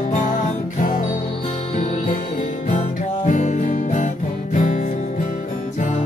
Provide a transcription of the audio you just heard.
บ้านเขา อยู่เลบ้านเรายังได้มองท้องสู้กันชา